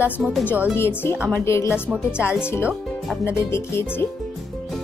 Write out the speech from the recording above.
Glass মতো জল দিয়েছি, আমার 1.5 গ্লাস মতো চাল ছিল, আপনাদের দেখিয়েছি।